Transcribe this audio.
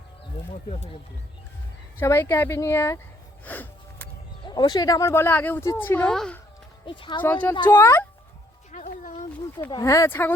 সবাইকে happy new year. অবশ্যই এটা আমার বলা আগে উচিত ছিল। চল চল চল। হ্যাঁ, ছাগল।